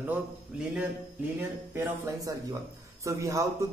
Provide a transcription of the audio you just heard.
No linear pair of lines are given. So we have to